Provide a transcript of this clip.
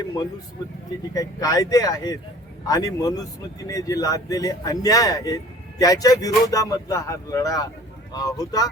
मनुस्मृतीचे जे काही कायदे आहेत आणि मनुस्मृतीने जे लादलेले अन्याय आहेत, त्याच्या विरोधामधला हा लढा होता.